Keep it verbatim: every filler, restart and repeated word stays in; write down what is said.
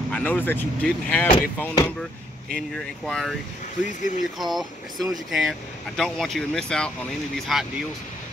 I noticed that you didn't have a phone number in your inquiry. Please give me a call as soon as you can. I don't want you to miss out on any of these hot deals.